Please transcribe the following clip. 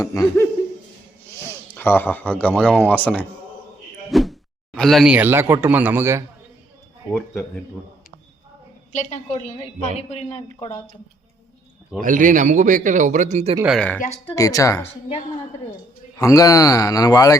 ಹಾ ಹಾ ಹಾ, ಘಮ ಘಮ ವಾಸನೆ. ಅಲ್ಲ, ನೀ ಎಲ್ಲ ಕೊಟ್ರು ನಮಗೆ. ಫೋರ್ತ್ ಎಂಟು. ಪ್ಲೇಟ್ನಾಗ ಕೊಡ್ಲಿ, ಪಾನಿಪುರಿನಾಗ ಕೊಡಾತ. ಅಲ್ರಿ, ನಮಗೂ ಬೇಕಲ್ಲ, ಒಬ್ರ ತಿಂತಿರ್ಲ. ಎಷ್ಟು? ಟೀಚಾ. ಹಿಂಗ್ಯಾಕ್ ಮಾಡತ್ರಿ? ಹಂಗ ನನಗೆ ಭಾಳ.